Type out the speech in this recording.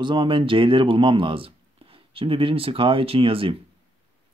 O zaman ben C'leri bulmam lazım. Şimdi birincisi K için yazayım.